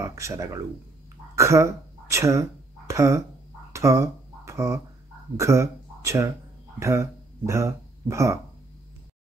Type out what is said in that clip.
ಅಕ್ಷರಗಳು ಖ, ಛ, ಠ, ಥ, ಫ, ಘ, ಛ, ಢ, ಧ, ಭ.